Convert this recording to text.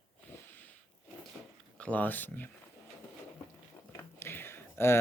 Класні.